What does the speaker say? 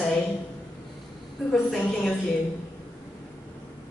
Say, we were thinking of you.